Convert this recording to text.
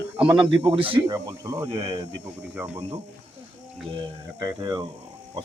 আমার নাম দীপক ঋষি। বলছিল যে দীপক ঋষি আমার বন্ধু, যে একটা এটা।